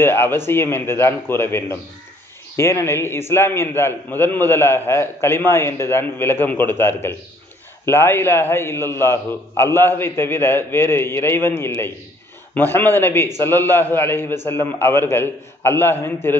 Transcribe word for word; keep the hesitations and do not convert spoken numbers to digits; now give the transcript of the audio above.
அவசியம் என்றுதான் கூற வேண்டும். ஏனெனில் இஸ்லாம் என்றால் முதன் முதலாக கலிமா என்றுதான் விளக்கம் கொடுத்தார்கள். லா இலாஹ இல்லல்லாஹு, அல்லாஹுவை தவிர வேறு இறைவன் இல்லை. முஹம்மது நபி ஸல்லல்லாஹு அலைஹி வஸல்லம் அவர்கள் அல்லாஹ்வின் திரு.